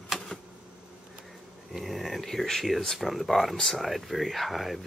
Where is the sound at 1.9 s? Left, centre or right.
Centre.